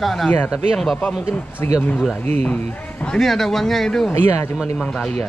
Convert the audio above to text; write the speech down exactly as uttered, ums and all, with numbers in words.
Iya, tapi yang Bapak mungkin tiga minggu lagi. Ini ada uangnya itu. Iya, cuma limang tali.